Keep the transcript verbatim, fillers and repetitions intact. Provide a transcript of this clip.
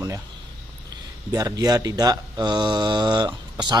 Ya, biar dia tidak eh, kesan.